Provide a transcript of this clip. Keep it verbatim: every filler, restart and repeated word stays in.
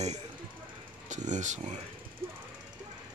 To this one.